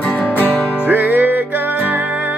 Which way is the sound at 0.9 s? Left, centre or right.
Right.